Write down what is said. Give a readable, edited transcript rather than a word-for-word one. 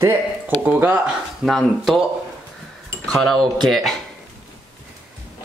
で、ここがなんとカラオケ。